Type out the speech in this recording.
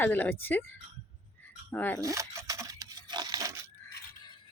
அதில் வச்சு பாருங்க.